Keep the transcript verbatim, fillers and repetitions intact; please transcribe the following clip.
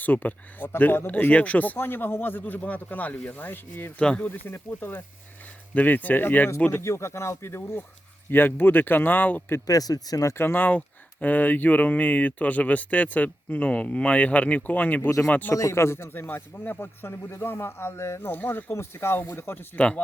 Супер. Отако. Ну, бо що якщо по коні ваговози дуже багато каналів є, знаєш, і щоб Так. люди всі не путали. То, я Дивіться, як думаю, з буде, понеділка канал піде в рух. Як буде канал, підписуйтеся на канал. Е, Юра вміє теж вести це, ну, має гарні коні, буде мати що показувати. Малий буде цим займатися, бо мене поки що не буде вдома, але ну, може комусь цікаво буде, хоче слідкувати.